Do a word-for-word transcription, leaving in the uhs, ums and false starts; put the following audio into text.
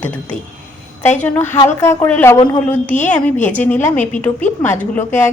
ধুতেই। তাই জন্য হালকা করে লবণ হলুদ দিয়ে আমি ভেজে নিলাম এপিট ওপিট মাছগুলোকে।